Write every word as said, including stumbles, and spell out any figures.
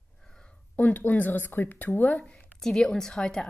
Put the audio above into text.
Und unsere Skulptur, die wir uns heute